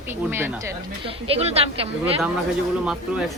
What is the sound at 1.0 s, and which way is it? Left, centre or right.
Speech, centre.